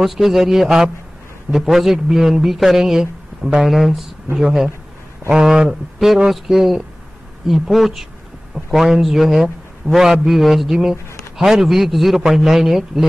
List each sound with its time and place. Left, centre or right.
0.0 s a man's voice: centre